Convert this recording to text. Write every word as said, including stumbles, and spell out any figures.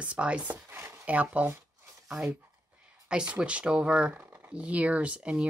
Despise Apple. I, I switched over years and years.